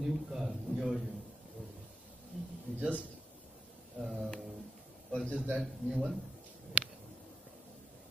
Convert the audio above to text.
New car. Yo, yo. We just purchased that new one.